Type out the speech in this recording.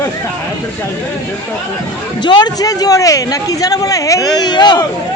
জোরছে জোরে না কি যেন বলে, হেই ও।